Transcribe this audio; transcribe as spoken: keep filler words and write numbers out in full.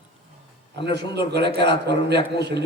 আপনি সুন্দর করে কেরাত করেন, এক মুসল্লি।